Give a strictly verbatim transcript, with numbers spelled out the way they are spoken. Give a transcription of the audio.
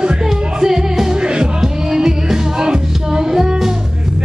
Dancing with a baby on her shoulder.